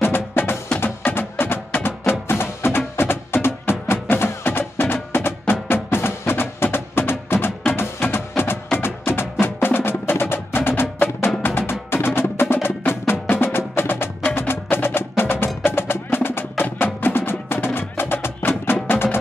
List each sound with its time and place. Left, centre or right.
0.0 s music: left
14.5 s percussion: left
15.0 s wood block: left
15.4 s music: left